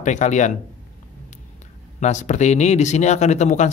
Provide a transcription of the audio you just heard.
HP kalian. Nah, seperti ini, di sini akan ditemukan